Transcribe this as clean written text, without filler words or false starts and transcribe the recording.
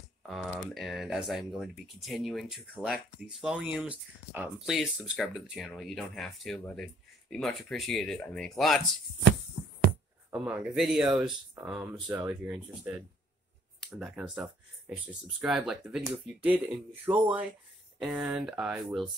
And as I'm going to be continuing to collect these volumes, please subscribe to the channel. You don't have to, but it'd be much appreciated. I make lots of manga videos, so if you're interested in that kind of stuff, make sure to subscribe, like the video if you did enjoy, and I will